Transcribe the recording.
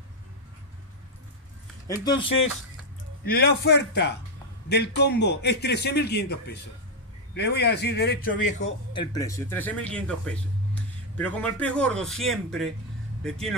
Entonces, la oferta del combo es 13.500 pesos. Le voy a decir derecho viejo el precio, 13.500 pesos. Pero como el pez gordo siempre le tiene